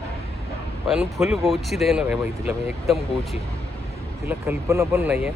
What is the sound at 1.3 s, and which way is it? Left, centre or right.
Speech, centre.